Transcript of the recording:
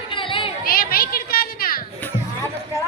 ಏ, ಮೈಕ್ ಹಿಡ್ಕಾದನ.